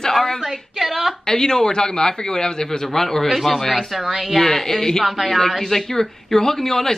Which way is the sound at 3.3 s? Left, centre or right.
Centre.